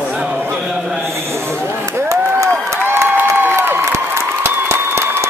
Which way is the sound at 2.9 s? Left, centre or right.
Right.